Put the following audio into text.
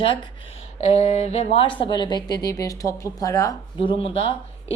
Ve varsa böyle beklediği bir toplu para durumu da.